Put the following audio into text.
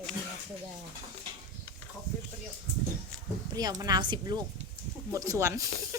เปรี้ยวมะนาว 10 ลูก หมดสวน